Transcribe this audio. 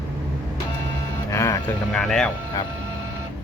เครื่องทำงานแล้วครับ